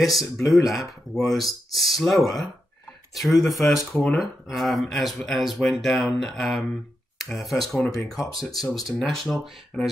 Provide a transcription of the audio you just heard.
This blue lap was slower through the first corner as went down, first corner being Copse at Silverstone National, and as